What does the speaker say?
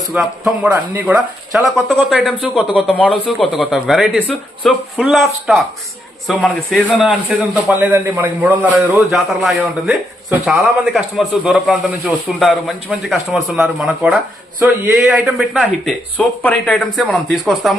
మొత్తం కూడా అన్ని కూడా చాలా కొత్త కొత్త ఐటమ్స్, కొత్త కొత్త మోడల్స్, కొత్త కొత్త varieties. So full of stocks. So మనకి సీజన్ అన్ సీజన్ తో పని లేదండి, మనకి 360 రోజు జాతర లాగే ఉంటుంది. సో చాలా మంది కస్టమర్స్ దూర ప్రాంతం నుంచి వస్తుంటారు, మంచి మంచి కస్టమర్స్ ఉన్నారు మనకు కూడా. సో ఏ ఐటమ్ పెట్టినా హిట్టే, super hit items మనం తీసుకొస్తాము.